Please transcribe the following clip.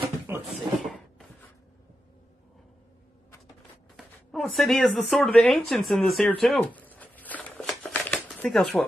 Let's see. Oh, it said he has the Sword of the Ancients in this here, too. I think that's what,